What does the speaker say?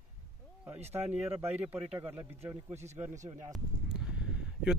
स्थानीय र बाहिरी पर्यटकहरूलाई भित्राउने कोसिस गर्नेछु भन्ने आशा। यो।